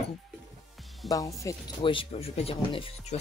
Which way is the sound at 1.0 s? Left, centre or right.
Centre.